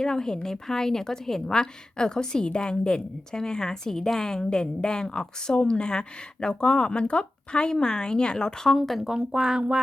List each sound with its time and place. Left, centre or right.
0.0 s a woman's voice: centre
9.1 s speech: right